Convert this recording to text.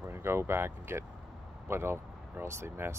We're going to go back and get what else they missed.